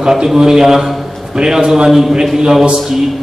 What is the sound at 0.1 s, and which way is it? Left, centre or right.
A man's voice, centre.